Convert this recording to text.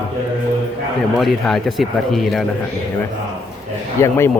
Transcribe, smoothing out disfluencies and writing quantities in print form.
เนี่ยหมอดีถ่ายจะ10 นาทีแล้วนะฮะเห็นไหม ยังไม่หมด